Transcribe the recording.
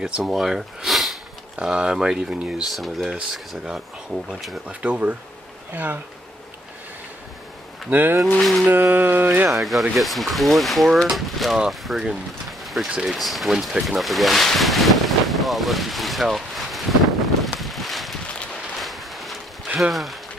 Get some wire. I might even use some of this because I got a whole bunch of it left over. Yeah. And then, yeah, I gotta get some coolant for her. Oh, friggin' freak's sakes. Wind's picking up again. Oh, look, you can tell.